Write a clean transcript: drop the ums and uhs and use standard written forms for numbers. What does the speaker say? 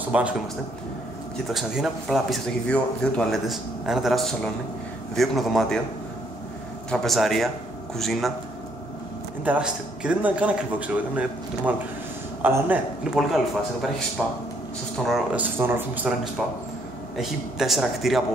Στο Bansko είμαστε. Και το ξενοδοχείο είναι απλά απίστευτο. Έχει δύο τουαλέτες, ένα τεράστιο σαλόνι, δύο υπνοδωμάτια, τραπεζαρία, κουζίνα. Είναι τεράστιο. Και δεν ήταν καν ακριβό, ξέρω, ήταν normal. Αλλά ναι, είναι πολύ καλή φάση. Εδώ πέρα έχει σπα. Σε αυτόν τον όροφο μας τώρα είναι σπα. Έχει 4 κτίρια από.